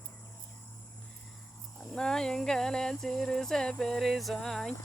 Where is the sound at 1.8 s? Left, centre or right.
Centre.